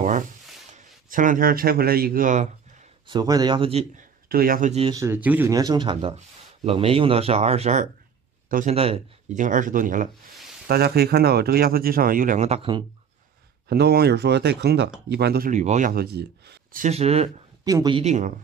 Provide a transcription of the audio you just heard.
玩。前两天拆回来一个损坏的压缩机，这个压缩机是99年生产的，冷媒用的是 R22，到现在已经20多年了。大家可以看到，这个压缩机上有两个大坑。很多网友说带坑的一般都是铝包压缩机，其实并不一定啊。